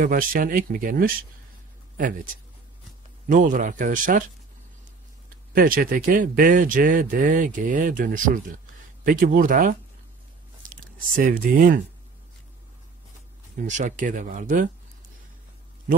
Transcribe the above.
Başlayan ek mi gelmiş? Evet. Ne olur arkadaşlar? PÇTK B, C, D, G'ye dönüşürdü. Peki burada sevdiğin yumuşak G de vardı. Ne